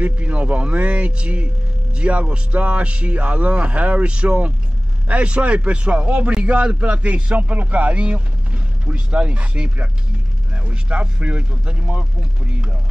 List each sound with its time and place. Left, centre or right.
0.0 s a man's voice: right